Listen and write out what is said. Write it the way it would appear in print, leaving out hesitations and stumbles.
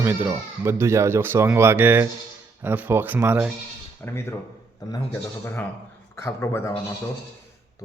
મિત્રો, બધું જ આવે. જો, સોંગ વાગે અને ફોક્સ મારે. અને મિત્રો, તમને શું કહેતો ખબર? હા, ખાટલો બતાવવાનો હતો.